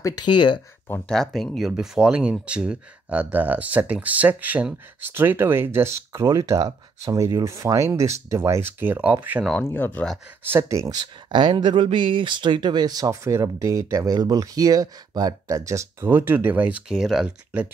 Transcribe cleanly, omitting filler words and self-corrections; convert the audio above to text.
It here. Upon tapping, you'll be falling into the settings section. Straight away, just scroll it up. Somewhere you'll find this device care option on your settings, and there will be straight away software update available here. But just go to device care. I'll let